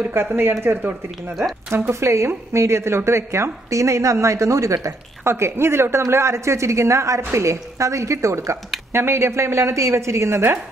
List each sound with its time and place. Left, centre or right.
0.1 s speech: right
1.9 s speech: right
3.7 s speech: right
5.2 s speech: right
8.9 s speech: right